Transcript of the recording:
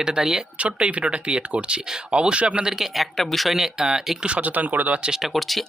দাঁড়িয়ে ছোট্ট এই ভিডিওটা ক্রিয়েট করছি। অবশ্যই আপনাদেরকে একটা বিষয় নিয়ে একটু সচেতন করে দেওয়ার চেষ্টা করছি।